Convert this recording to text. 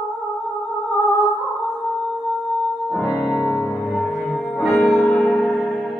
(no speech)